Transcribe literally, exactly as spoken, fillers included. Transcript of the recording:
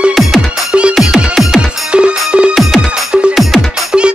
(no speech)